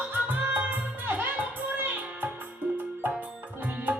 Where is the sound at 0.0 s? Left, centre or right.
Right.